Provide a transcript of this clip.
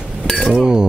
Oh.